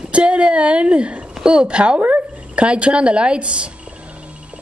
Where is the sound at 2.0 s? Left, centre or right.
Right.